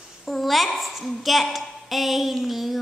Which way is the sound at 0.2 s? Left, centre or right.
Centre.